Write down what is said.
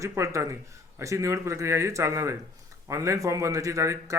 पडताळणी अशी निवड प्रक्रिया ही चालणार आहे. ऑनलाईन फॉर्म भरण्याची तारीख काय?